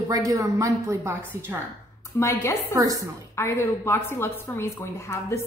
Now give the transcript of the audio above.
Regular monthly BoxyCharm. My guess is personally, either BoxyLux for me is going to have the